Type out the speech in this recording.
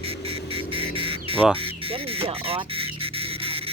บ่ จนหยอด